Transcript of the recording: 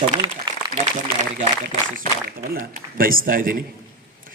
ಮೂಲಕ ಮತ್ತೊಮ್ಮೆ ಅವರಿಗೆ ಆದರ ಸುಸ್ವಾಗತವನ್ನು ಬಯಸ್ತಾ ಇದ್ದೀನಿ.